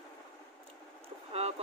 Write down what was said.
ลูกค้าก็